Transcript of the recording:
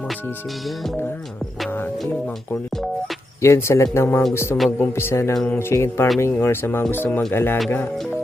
Mga sisiw dyan, yun, mga corny. Yun, sa lahat ng mga gusto mag-umpisa ng chicken farming or sa mga gusto mag-alaga.